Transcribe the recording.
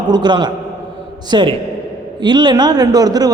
கொடுக்குறாங்க. சரி, இல்லைன்னா ரெண்டு ஒருத்தர்.